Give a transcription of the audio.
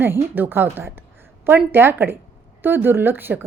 दुखावतात, पण त्याकडे तू दुर्लक्ष कर.